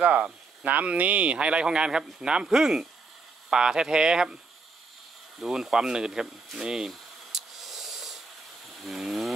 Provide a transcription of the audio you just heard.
ก็น้ำนี่ไฮไลท์ของงานครับ น้ำผึ้ง ป่าแท้ๆครับ ดูความหนืดครับ นี่